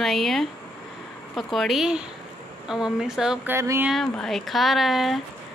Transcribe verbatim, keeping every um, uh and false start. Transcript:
बनाई है पकौड़ी और मम्मी सर्व कर रही हैं, भाई खा रहा है।